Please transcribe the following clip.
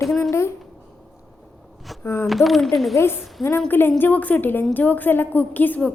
എടുക്കുന്നുണ്ട്. ആ, എന്തോ വീണിട്ടുണ്ട് ഗൈസ്. ഇങ്ങനെ നമുക്ക് ലഞ്ച് ബോക്സ് കിട്ടി. ലഞ്ച് ബോക്സ് അല്ല, കുക്കീസ് ബോക്സ്.